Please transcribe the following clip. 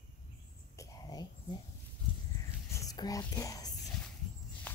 Okay, now let's just grab this.